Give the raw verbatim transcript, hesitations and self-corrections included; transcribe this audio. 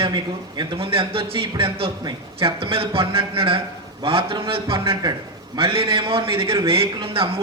మీకు? ఇంతకుముందు ఎంత వచ్చి ఇప్పుడు ఎంత వస్తున్నాయి? చెత్త మీద పన్ను అంటున్నాడా? బాత్రూమ్ మీద పన్ను అంటాడు. మళ్ళీనేమో మీ దగ్గర వెహికల్ ఉంది, అమ్మ.